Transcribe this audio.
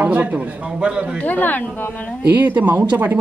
बघतो बघ. कुठे लांडगा मला? ए, ते माउंटच्या पाठीमागे.